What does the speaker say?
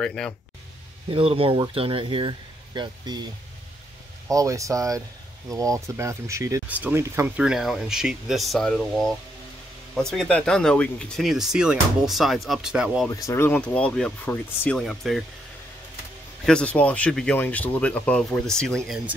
Right now. Need a little more work done right here. Got the hallway side of the wall to the bathroom sheeted. Still need to come through now and sheet this side of the wall. Once we get that done though, we can continue the ceiling on both sides up to that wall, because I really want the wall to be up before we get the ceiling up there. Because this wall should be going just a little bit above where the ceiling ends.